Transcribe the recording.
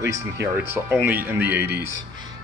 At least in here, it's only in the 80s.